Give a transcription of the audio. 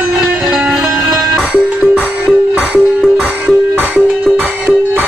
(no speech)